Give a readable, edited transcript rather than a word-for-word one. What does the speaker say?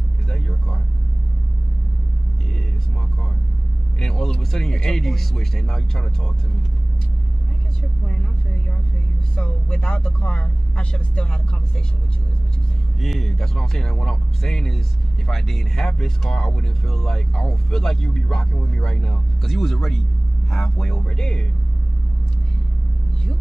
Is that your car? Yeah, it's my car. And then all of a sudden your energy switched and now you're trying to talk to me. I get your point. I feel you. I feel you. So without the car, I should have still had a conversation with you, is what you're saying. Yeah, that's what I'm saying. And what I'm saying is, if I didn't have this car, I wouldn't feel like, I don't feel like you'd be rocking with me right now. Because you was already halfway over there. You